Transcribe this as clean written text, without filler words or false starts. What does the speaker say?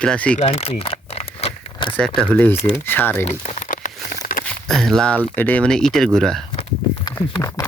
Classic. আচ্ছা, একটা হলে হয়েছে সার। এডি লাল, এটা মানে ইটের গুঁড়া।